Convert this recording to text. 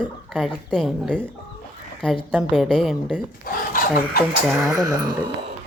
കഴുത്തയുണ്ട്, കഴുത്തൻ പെടയുണ്ട്, കഴുത്തൻ ചാവലുണ്ട്.